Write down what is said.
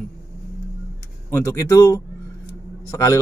Untuk itu, sekali